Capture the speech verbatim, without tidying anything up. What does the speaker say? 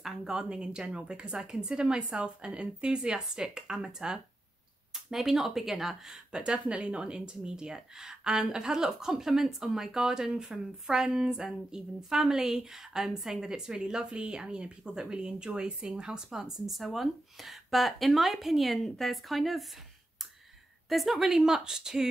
And gardening in general, because I consider myself an enthusiastic amateur. Maybe not a beginner, but definitely not an intermediate. And I've had a lot of compliments on my garden from friends and even family, um, saying that it's really lovely and, you know, people that really enjoy seeing the houseplants and so on. But in my opinion, there's kind of, there's not really much to